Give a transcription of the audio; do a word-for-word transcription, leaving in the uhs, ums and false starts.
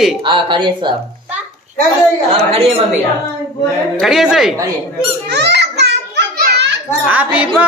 ఆ, కడిగేస్తా. కడిగే మమ్మీ. కడిగేసాయి. కడిగే. హ్యాపీ.